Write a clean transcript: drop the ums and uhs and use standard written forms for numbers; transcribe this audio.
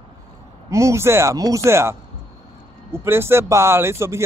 Muzea, muzea. Úplně se báli, co bych.